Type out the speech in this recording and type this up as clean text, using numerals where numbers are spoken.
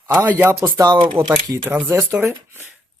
А я поставив отакі транзистори.